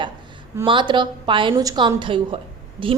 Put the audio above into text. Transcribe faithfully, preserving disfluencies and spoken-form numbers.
માત્ર પાયાનું જ કામ થયું હોય. ધીમે.